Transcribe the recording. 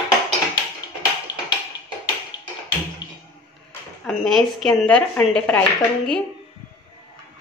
अब मैं इसके अंदर अंडे फ्राई करूँगी।